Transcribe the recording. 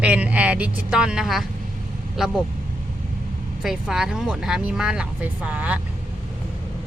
เป็นแอร์ดิจิตอลนะคะ ระบบ ไฟฟ้าทั้งหมดนะคะ มีม่านหลังไฟฟ้า